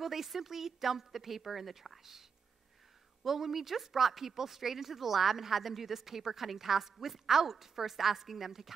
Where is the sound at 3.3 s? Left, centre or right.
Centre.